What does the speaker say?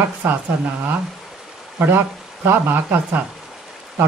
รักศาสนา รักพระมหากษัตริย์